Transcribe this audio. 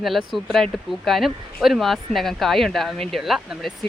നല്ല സൂപ്പറായിട്ട് പൂക്കാനും ഒരു മാസത്തിനകം കായ ഉണ്ടാകാൻ വേണ്ടിയുള്ള നമ്മുടെ.